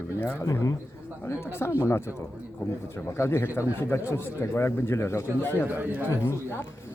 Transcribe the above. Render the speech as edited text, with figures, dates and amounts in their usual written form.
Nie? Ale tak samo na co to komu potrzeba. Każdy hektar musi dać coś z tego, jak będzie leżał, to nic nie da. Nie?